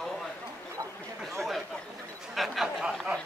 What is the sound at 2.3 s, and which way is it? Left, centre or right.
Speech, centre.